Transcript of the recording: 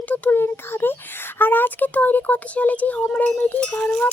কিন্তু তুলে নিতে হবে। আর আজকে তৈরি করতে চলেছি হোম রেমেডি ঘরোয়া।